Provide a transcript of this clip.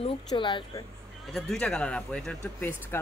Look চলে আসবে। এটা দুইটা কালার আপু, এটা একটা পেস্ট।